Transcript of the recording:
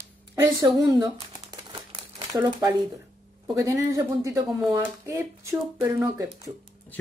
El segundo son los palitos, porque tienen ese puntito como a ketchup, pero no ketchup.